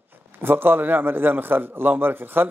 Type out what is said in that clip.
فقال نعم الإدام الخل، اللهم بارك في الخل.